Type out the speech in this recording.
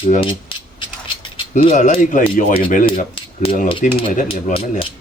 เครื่อง เพื่อไล่ไกลยอยกันไปเลยครับเครื่องเราติ้มไว้เรียบร้อยไหมเลย